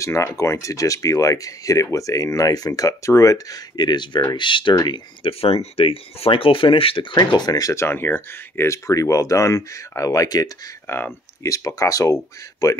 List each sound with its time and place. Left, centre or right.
0.0 s speech: left
4.4 s speech: left
7.7 s speech: left
10.9 s speech: left